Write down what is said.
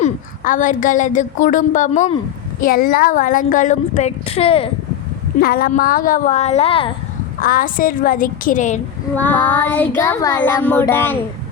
அவர்களது குடும்பமும் எல்லா வளங்களும் பெற்று நலமாக வாழ ஆசிர்வதிக்கிறேன். வாழ்க வளமுடன்.